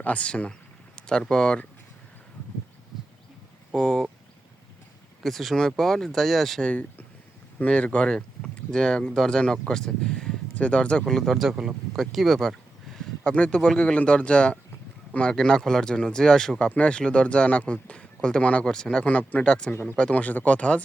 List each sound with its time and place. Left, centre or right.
0.0 s speech: left
0.9 s a sound: centre
1.2 s speech: centre
3.7 s speech: centre
5.2 s speech: centre
6.6 s speech: centre
13.3 s speech: centre